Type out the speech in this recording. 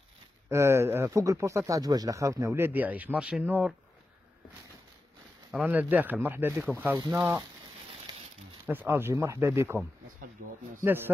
فوق البوسطه تاع جواجله خاوتنا، ولاد يعيش marché النور، رانا الداخل. مرحبا بكم خاوتنا ناس Alger، مرحبا بكم. ناس حجوط. ناس.